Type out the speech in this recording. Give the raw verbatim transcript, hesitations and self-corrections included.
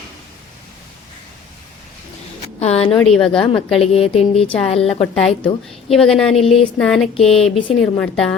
ಆ, ನೋಡಿ, ಇವಾಗ ಮಕ್ಕಳಿಗೆ ತಿಂಡಿ, ಚಹಾ ಎಲ್ಲ ಕೊಟ್ಟಾಯಿತು. ಇವಾಗ ನಾನಿಲ್ಲಿ ಸ್ನಾನಕ್ಕೆ ಬಿಸಿ ನೀರು ಮಾಡ್ತಾ.